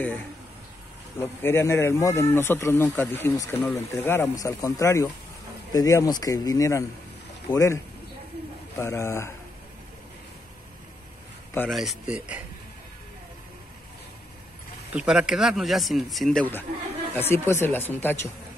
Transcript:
Lo que querían era el módem. Nosotros nunca dijimos que no lo entregáramos, al contrario, pedíamos que vinieran por él para quedarnos ya sin deuda. Así pues el asuntacho.